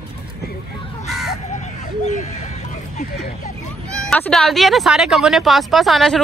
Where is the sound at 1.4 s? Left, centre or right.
Left.